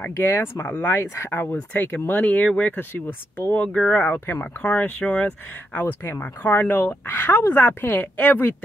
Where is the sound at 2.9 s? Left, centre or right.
Left.